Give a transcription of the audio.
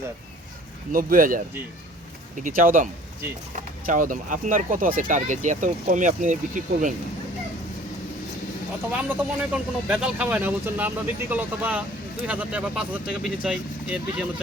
90,000। জি। এটা কি চাও দাম? জি। চাওয়া দাম। আপনার কত আছে টার্গেট যে এত কমে আপনি বিক্রি করবেন? অথবা আমরা তো মনে করেন কোনো ভেজাল খাওয়াই না, বলছেন না, আমরা বিক্রি করলে অথবা 2000 টাকা বা 5000 টাকা বেশি চাই, এর বেশি আমরা।